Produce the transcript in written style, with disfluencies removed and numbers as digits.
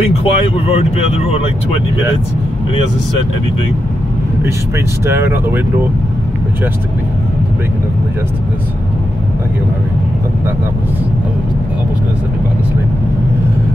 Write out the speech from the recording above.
Been quiet, we've already been on the road like 20 minutes and he hasn't said anything. He's just been staring out the window majestically. Speaking of majesticness, thank you, Harry. That was almost going to send me back to sleep.